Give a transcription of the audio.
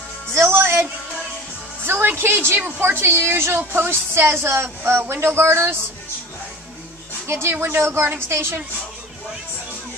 Zilla and KG report to your usual posts as window guarders. Get to your window guarding station.